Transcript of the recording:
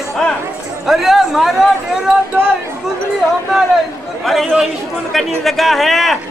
हाँ। अरे मारो डेरो तो स्कूल री हमारे स्कूल। अरे यो स्कूल कनी जगह है?